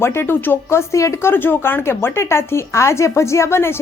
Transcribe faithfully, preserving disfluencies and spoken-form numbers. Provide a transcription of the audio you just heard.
બટેટું ચોક્કસથી એડ કરજો, કારણ કે બટેટાથી આ જે ભજીયા બને છે.